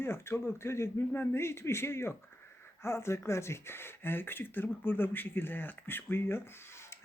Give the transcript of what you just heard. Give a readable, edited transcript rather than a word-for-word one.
Yok. Çoluk çocuk bilmem ne hiçbir şey yok. Alacak verecek. Küçük tırmık burada bu şekilde yatmış uyuyor.